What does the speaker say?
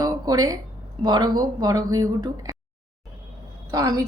করে বড় হোক, বড় হয়ে উঠুক। তো আমি।